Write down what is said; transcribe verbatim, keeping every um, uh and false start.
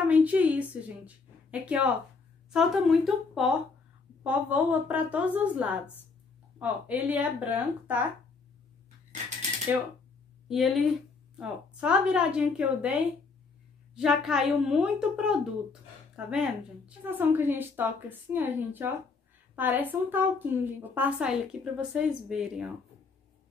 Basicamente isso, gente. É que, ó, solta muito pó. O pó voa pra todos os lados. Ó, ele é branco, tá? Eu... E ele, ó, só a viradinha que eu dei, já caiu muito produto. Tá vendo, gente? A sensação que a gente toca assim, ó, gente, ó, parece um talquinho, gente. Vou passar ele aqui pra vocês verem, ó.